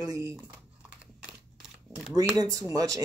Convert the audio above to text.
Really reading too much.